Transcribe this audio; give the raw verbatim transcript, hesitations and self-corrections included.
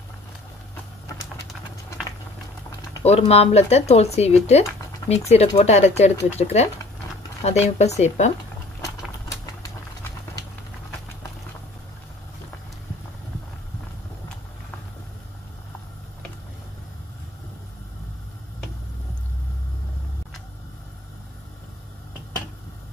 ஒரு மாம்பழத்தை தோல் சீவிட்டு மிக்சியில் போட்டு அரைச்சி எடுத்து வச்சிருக்கிறேன். அதையும் இப்போ சேர்ப்பேன்.